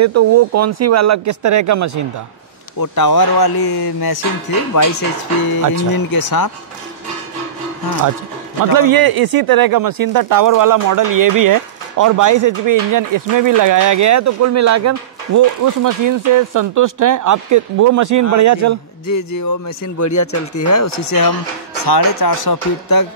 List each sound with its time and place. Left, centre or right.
0.0 s speech: right
2.8 s speech: left
4.7 s speech: left
6.1 s speech: left
8.7 s speech: right
19.0 s speech: left
21.8 s speech: left